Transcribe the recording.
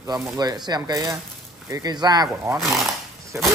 Giờ mọi người xem cái da của nó thì sẽ biết.